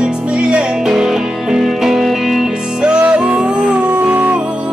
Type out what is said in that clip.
Fix me, yeah. So.